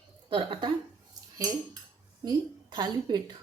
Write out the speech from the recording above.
तर आता हे मी थालीपीठ.